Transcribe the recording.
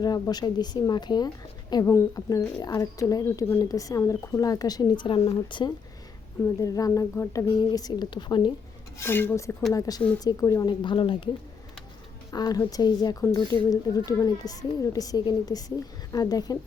বসাই দিছি মাখিয়ে, এবং আপনার আরেক চুলায় রুটি বানাইতেছি। আমাদের খোলা আকাশের নিচে রান্না হচ্ছে। আমাদের রান্নাঘরটা ভেঙে গেছিলো তুফানে, আমি বলছি খোলা আকাশের নিচেই করি, অনেক ভালো লাগে। আর হচ্ছে এই যে এখন রুটি রুটি বানাইতেছি, রুটি সেঁকে নিতেছি। আর দেখেন।